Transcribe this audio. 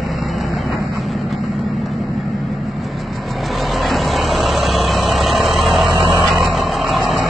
(no speech)